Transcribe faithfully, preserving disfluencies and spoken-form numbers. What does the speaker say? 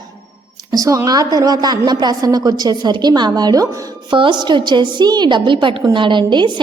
So ఆ తర్వాత అన్నప్రాసన్నకు వచ్చేసరికి మావాడు ఫస్ట్ వచ్చేసి డబ్బులు పట్టుకున్నాడండి.